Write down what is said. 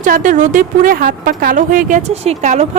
যাদের রোদে পুড়ে হাত পা কালো হয়ে গেছে, সেই কালো ভাব।